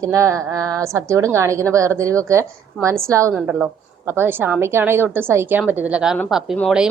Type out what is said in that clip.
സത്യയോടും കാണിക്കുന്ന വേർതിരിവൊക്കെ മനസ്സിലാവുന്നുണ്ടല്ലോ. അപ്പോൾ ശ്യാമയ്ക്കാണെങ്കിൽ ഇതൊട്ടും സഹിക്കാൻ പറ്റുന്നില്ല. കാരണം പപ്പിമോളെയും.